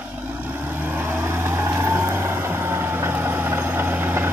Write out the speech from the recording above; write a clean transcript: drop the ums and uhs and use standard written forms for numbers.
(no speech)